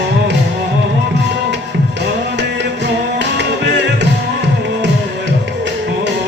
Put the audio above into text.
আনে।